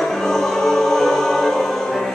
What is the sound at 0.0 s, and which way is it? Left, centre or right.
Choir, centre.